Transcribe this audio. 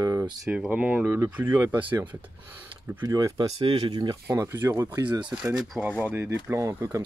C'est vraiment le plus dur est passé en fait. Le plus dur est passé, j'ai dû m'y reprendre à plusieurs reprises cette année pour avoir des plants un peu comme